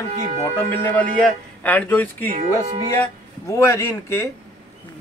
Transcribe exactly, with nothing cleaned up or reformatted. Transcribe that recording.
की बॉटम मिलने वाली है। एंड जो इसकी U S P है वो है जी इनके।